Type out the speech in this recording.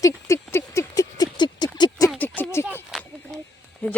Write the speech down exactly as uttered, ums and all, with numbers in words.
Tick tick tick tick tick tick tick tick tick tick tick tick tick.